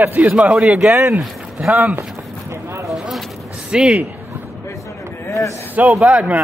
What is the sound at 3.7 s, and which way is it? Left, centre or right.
Speech, centre.